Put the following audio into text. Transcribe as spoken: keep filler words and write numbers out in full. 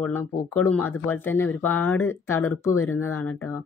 പൂക്കളും അതുപോലെ തന്നെ ഒരുപാട് തളിർപ്പ് വരുന്നതാണ് കേട്ടോ.